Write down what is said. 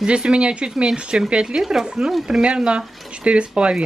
Здесь у меня чуть меньше, чем 5 литров, ну, примерно 4,5.